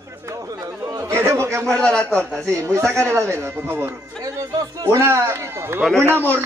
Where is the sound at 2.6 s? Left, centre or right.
Right.